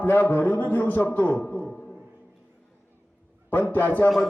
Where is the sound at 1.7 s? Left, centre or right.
Centre.